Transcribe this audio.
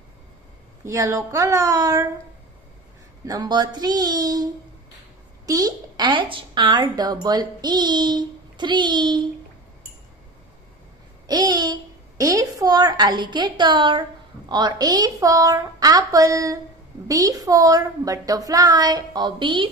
Yellow color. Number 3. T H R E E 3. A. A for alligator or A for apple, B for butterfly or B.